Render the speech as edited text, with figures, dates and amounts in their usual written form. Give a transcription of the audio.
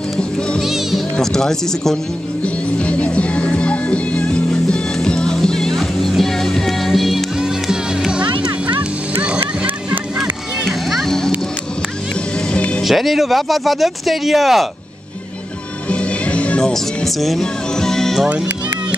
Noch 30 Sekunden. Jenny, du werf mal vernünftig hier! Noch 10, 9.